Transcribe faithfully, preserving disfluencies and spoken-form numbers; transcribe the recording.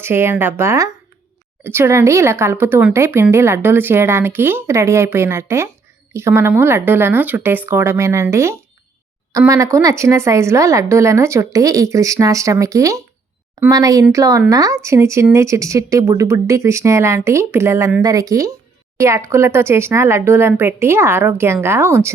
చేయండి అబ్బా. చూడండి, ఇలా కలుపుతూ ఉంటే పిండి లడ్డూలు చేయడానికి రెడీ అయిపోయినట్టే. ఇక మనము లడ్డూలను చుట్టేసుకోవడమేనండి. మనకు నచ్చిన సైజులో లడ్డూలను చుట్టి ఈ కృష్ణాష్టమికి మన ఇంట్లో ఉన్న చిన్ని చిన్ని చిట్టి చిట్టి బుడ్డి బుడ్డి కృష్ణయ్య లాంటి పిల్లలందరికీ ఈ అటుకులతో చేసిన లడ్డూలను పెట్టి ఆరోగ్యంగా ఉంచు.